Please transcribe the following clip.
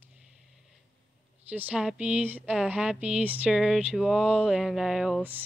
Just happy Easter to all, and I'll